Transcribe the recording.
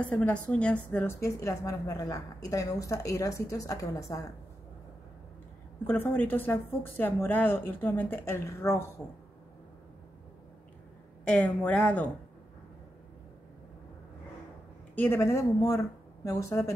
Hacerme las uñas de los pies y las manos me relaja. Y también me gusta ir a sitios a que me las hagan. Mi color favorito es la fucsia, morado y últimamente el rojo. Morado. Y depende de mi humor. Me gusta depender.